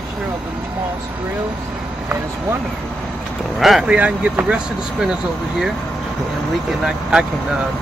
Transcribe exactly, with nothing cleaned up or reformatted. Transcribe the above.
Of the Moss Grills, and it's wonderful. All right. Hopefully I can get the rest of the spinners over here, and we can I, I can uh,